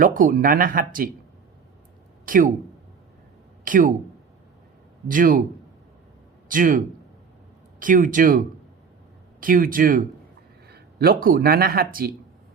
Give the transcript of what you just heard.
6 7 8 9 9 10 10 90 90 6 7 8。